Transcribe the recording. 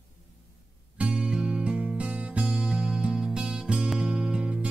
(no speech)